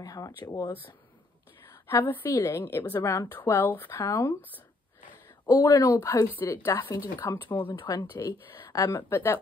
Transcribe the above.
How much it was. I have a feeling it was around £12. All in all posted, it definitely didn't come to more than 20. But they're